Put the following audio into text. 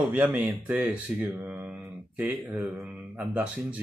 Ovviamente che andasse in